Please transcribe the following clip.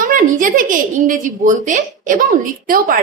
তোমরা নিজে থেকে ইংরেজি বলতে এবং লিখতেও পারবে।